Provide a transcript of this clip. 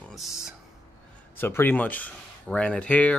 So pretty much ran it here.